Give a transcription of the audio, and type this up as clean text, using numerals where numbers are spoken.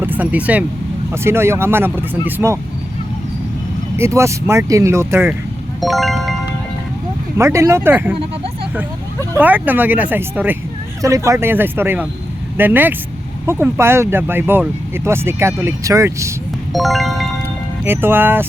Protestantism? O sino yung ama ng Protestantismo? It was Martin Luther. Martin Luther. Part naman gina sa history. Actually, part na yan sa history, ma'am. The next, who compiled the Bible? It was the Catholic Church. It was